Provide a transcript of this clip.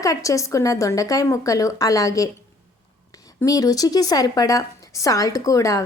Cut చేసుకున్న దొండకాయ ముక్కలు, అలాగే మీ రుచికి సరిపడా సాల్ట్ కూడా.